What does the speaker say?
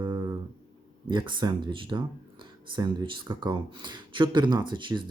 Як сендвіч, да? Сендвіч з какао. 14,60.